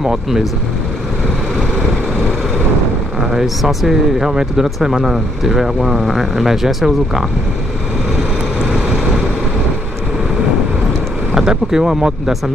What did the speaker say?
Moto mesmo. Aí só se realmente durante a semana tiver alguma emergência eu uso o carro. Até porque uma moto dessa